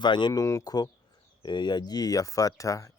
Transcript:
Bivanye nuko yagiye afata.